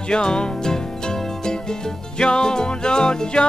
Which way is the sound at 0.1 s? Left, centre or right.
Left.